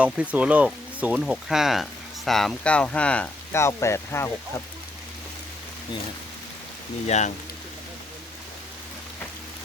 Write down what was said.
องพิษณุโลก 065 395 9856 ครับ นี่ฮะ นี่ยาง